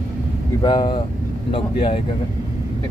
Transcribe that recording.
Di ba, nagbiyahe ka?